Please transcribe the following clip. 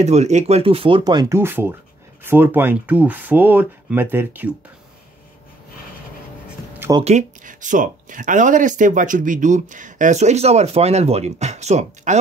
It will equal to 4.24 meter cube. Okay, so another step, what should we do? So it is our final volume. So